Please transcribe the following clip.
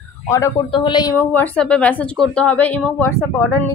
Order করতে হলে imo হোয়াটসঅ্যাপে মেসেজ করতে হবে। ইমো হোয়াটসঅ্যাপে অর্ডার।